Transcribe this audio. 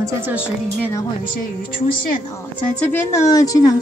在这水里面呢，会有一些鱼出现哦。在这边呢，经常。